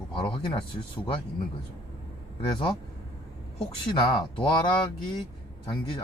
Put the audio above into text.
바로 확인하실 수가 있는 거죠. 그래서 혹시나 도어락이 잠기지